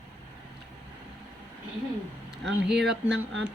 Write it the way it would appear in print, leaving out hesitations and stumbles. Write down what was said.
Ang hirap ng